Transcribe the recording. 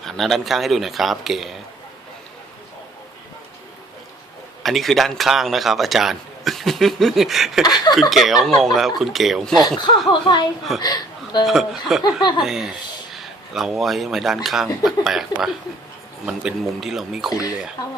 หันหน้าด้านข้างให้ดูหน่อยครับ เก๋ อันนี้คือด้านข้างนะครับ อาจารย์ คุณเก๋งงครับ คุณเก๋งง ขออภัยค่ะ เบอร์ค่ะ นี่เราว่าทำไมด้านข้างแปลกๆวะมันเป็นมุมที่เราไม่คุ้นเลยอะ เอา